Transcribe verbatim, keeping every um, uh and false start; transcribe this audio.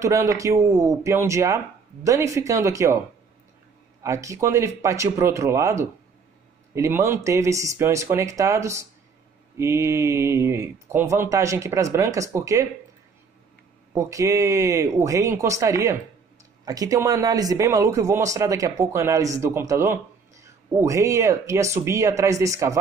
Capturando aqui o peão de A, danificando aqui, ó. Aqui quando ele partiu para o outro lado, ele manteve esses peões conectados e com vantagem aqui para as brancas, por quê? Porque o rei encostaria. Aqui tem uma análise bem maluca, eu vou mostrar daqui a pouco a análise do computador. O rei ia, ia subir atrás desse cavalo.